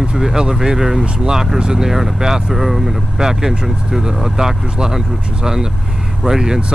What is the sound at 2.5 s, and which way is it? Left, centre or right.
Speech, centre.